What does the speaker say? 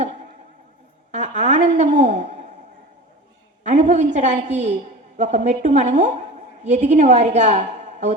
ఆ ఆనందము అనుభవించడానికి ఒక మెట్టు మనము ఎదిగిన వారిగా.